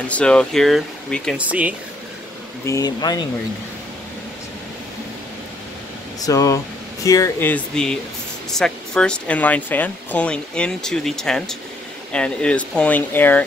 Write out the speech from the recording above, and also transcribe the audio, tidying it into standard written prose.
And so here we can see the mining rig. So here is the first inline fan pulling into the tent, and it is pulling air.